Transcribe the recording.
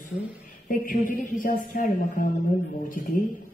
Ve Kürdili Hicazkâr makamının mucidi.